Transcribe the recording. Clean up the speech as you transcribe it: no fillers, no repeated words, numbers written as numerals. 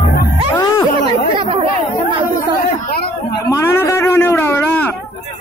माना ना काटो ने उड़ा बड़ा।